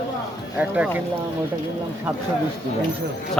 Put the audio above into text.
একটা কিনলাম, ওইটা কিনলাম 720 টাকা।